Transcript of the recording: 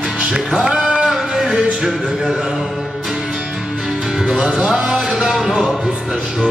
Шикарный вечер догорал, в глазах давно опустошен.